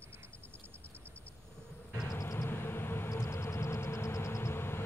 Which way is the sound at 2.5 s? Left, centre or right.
Left.